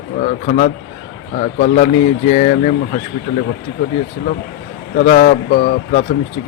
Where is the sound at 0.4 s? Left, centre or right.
Left.